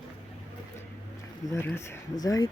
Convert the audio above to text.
Зараз зайду.